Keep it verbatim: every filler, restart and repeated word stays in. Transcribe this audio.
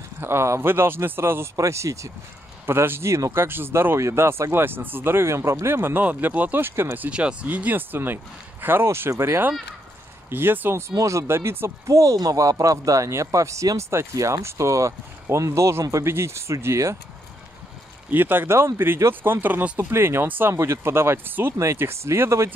Вы должны сразу спросить: подожди, ну как же здоровье? Да, согласен, со здоровьем проблемы, но для Платошкина сейчас единственный хороший вариант, если он сможет добиться полного оправдания по всем статьям, что он должен победить в суде, и тогда он перейдет в контрнаступление. Он сам будет подавать в суд на этих следователей.